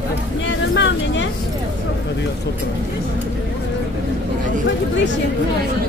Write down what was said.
Nie, normalnie, nie? Chodź bliżej.